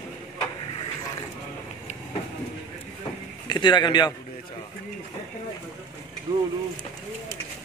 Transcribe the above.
کتنی رہ ڳئے ٻیا؟ ݙو، ݙو۔